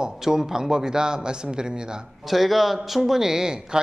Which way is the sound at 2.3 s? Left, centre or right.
Centre.